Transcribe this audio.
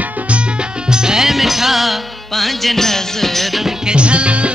ऐ मिठा पंहिंजे नज़रनि खे झल।